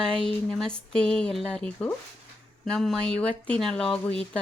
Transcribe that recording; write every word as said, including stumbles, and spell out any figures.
Hi, ನಮಸ್ತೆ ಎಲ್ಲರಿಗೂ. ನಮ್ಮ ಇವತ್ತಿನ ಲಾಗು ಈ ಥರ.